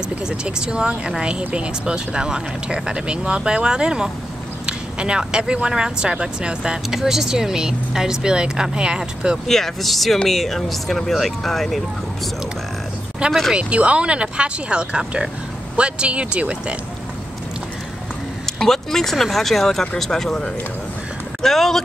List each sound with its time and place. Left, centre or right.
0.3 s speech: centre
9.5 s speech: centre
13.2 s speech: right
18.6 s speech: centre